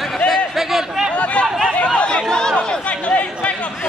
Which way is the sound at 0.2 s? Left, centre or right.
Left.